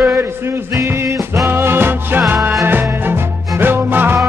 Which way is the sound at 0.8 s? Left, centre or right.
Right.